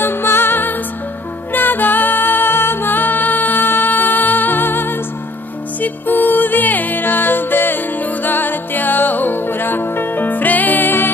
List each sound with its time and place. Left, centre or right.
0.0 s music: left